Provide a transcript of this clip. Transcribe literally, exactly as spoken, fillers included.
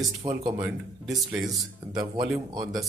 Listvol command displays the volume on the